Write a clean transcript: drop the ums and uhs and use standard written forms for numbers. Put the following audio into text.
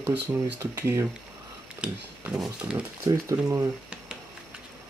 Написано місто Київ. Тобто треба вставляти цією стороною.